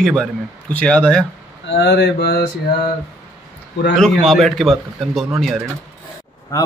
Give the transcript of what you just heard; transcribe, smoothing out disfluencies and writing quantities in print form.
के बारे में कुछ याद आया? अरे बस यार, पुरानी। रुक, वहाँ बैठ के बात करते हैं, हम दोनों नहीं आ रहे ना। हाँ।